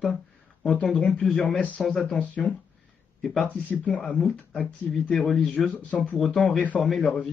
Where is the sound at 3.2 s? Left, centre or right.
Centre.